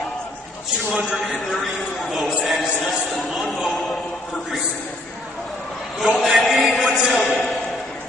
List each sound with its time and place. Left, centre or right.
0.9 s a man's voice: centre
6.0 s a man's voice: centre